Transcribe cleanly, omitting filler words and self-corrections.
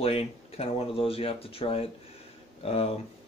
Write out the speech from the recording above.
Kind of one of those you have to try it.